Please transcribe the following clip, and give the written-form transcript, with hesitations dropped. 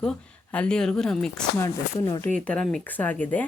ಅಲ್ಲಿವರೆಗೂ ನಾವು ಮಿಕ್ಸ್ ಮಾಡಬೇಕು. ನೋಡಿರಿ, ಈ ಥರ ಮಿಕ್ಸ್ ಆಗಿದೆ.